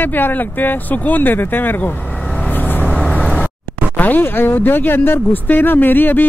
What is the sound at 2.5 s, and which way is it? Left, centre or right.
Vehicle, left.